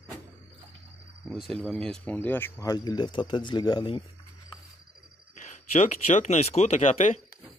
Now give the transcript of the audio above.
Vamos ver se ele vai me responder. Acho que o rádio dele deve estar até desligado ainda. Chuck, Chuck, não escuta, QAP?